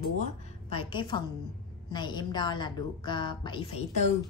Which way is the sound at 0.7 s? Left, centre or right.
Centre.